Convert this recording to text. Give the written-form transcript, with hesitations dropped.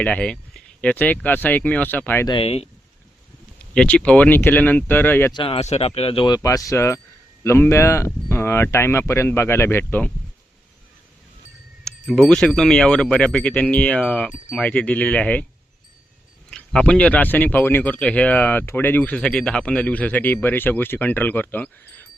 आहे. याचा एक असा एकमेव असा फायदा आहे, याची फवारणी केल्यानंतर याचा असर आपल्याला जवळपास लंब्या टायमापर्यंत बघायला भेटतो. बघू शकतो मी, यावर बऱ्यापैकी त्यांनी माहिती दिलेली आहे. आपण जे रासायनिक फवारणी करतो, हे थोड्या दिवसासाठी, 10-15 दिवसासाठी बऱ्याचशा गोष्टी कंट्रोल करतो.